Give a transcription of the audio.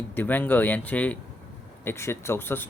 दिव्यांग यांचे 164.